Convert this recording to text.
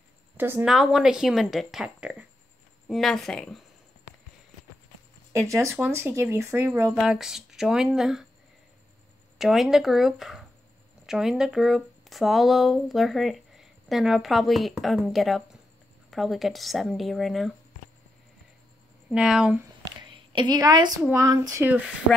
Does not want a human detector. Nothing. It just wants to give you free Robux. Join the group, follow, learn. Then I'll probably get up. Probably get to 70 right now. Now, if you guys want to